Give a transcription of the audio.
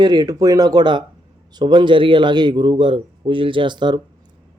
మీరు ఎటు పోయినా కూడా శుభం జరిగేలాగా ఈ గురువుగారు పూజలు చేస్తారు.